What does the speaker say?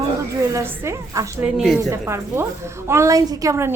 জুয়েলার্সে আসলে নিয়ে নিতে পারবো। অনলাইন থেকে আমরা।